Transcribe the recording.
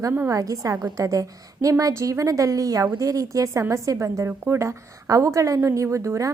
ಸುಗಮವಾಗಿ ಸಾಗುತ್ತದೆ. ನಿಮ್ಮ ಜೀವನದಲ್ಲಿ ಯಾವುದೇ ರೀತಿಯ ಸಮಸ್ಯೆ ಬಂದರೂ ಕೂಡ ಅವುಗಳನ್ನು ನೀವು ದೂರ.